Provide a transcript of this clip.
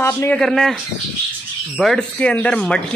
आपने क्या करना है, बर्ड्स के अंदर मटकी।